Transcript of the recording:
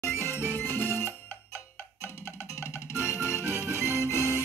(no speech)